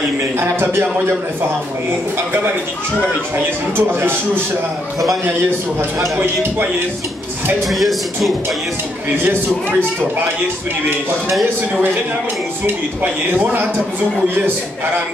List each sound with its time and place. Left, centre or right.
0.4 s a man's voice: right
3.7 s a man's voice: right
7.6 s speech: centre
9.2 s a man's voice: right
11.4 s a man's voice: right